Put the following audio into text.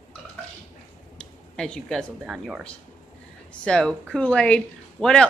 As you guzzle down yours. So Kool-Aid. What else?